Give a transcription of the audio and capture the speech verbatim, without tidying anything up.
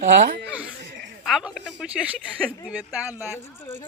হ্যাঁ, আমাকে তো খুশি দিবে তা না।